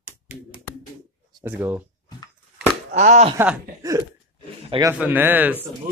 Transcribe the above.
Let's go. Ah! I got finesse.